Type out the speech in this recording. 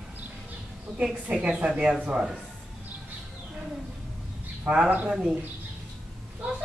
Por que que você quer saber as horas? Fala pra mim.